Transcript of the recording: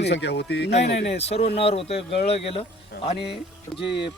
संख्या होती का? नाही, सर्व नर होते, गळलं गेलं आणि जे.